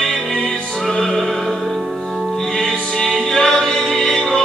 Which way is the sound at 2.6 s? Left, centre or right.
Centre.